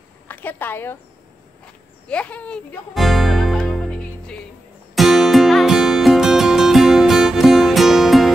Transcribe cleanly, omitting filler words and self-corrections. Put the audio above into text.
Akyat tayo. Yay! Hindi ako makakala ko ni AJ. Hi!